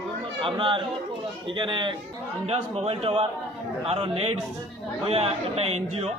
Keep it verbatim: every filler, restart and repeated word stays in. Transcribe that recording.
আপনার এখানে Indus mobile tower আরও নেটস হইয়া একটা এনজিও।